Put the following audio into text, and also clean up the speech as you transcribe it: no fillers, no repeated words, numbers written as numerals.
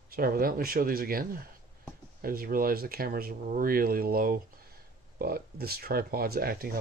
Sorry about that. Let me show these again. I just realized the camera's really low, but this tripod's acting up.